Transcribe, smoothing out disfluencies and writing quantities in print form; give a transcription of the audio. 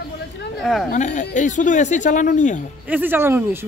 হ্যাঁ। মানে এই শুধু এসি চালানো নিয়ে হয়? এসি চালানো নিয়ে।